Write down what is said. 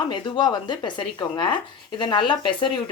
மெதுவாக வந்து பெசரிக்கோங்க. இதை நல்லா பெசரி விட்டு.